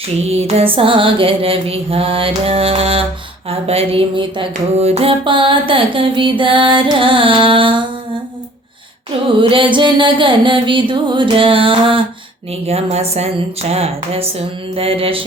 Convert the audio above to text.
క్షీరసాగర విహార అపరిమిత ఘోర పాతక విదార క్రూర జనగణ విదూర నిగమ సంచార సుందర.